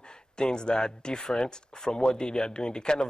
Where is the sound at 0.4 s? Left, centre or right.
Left.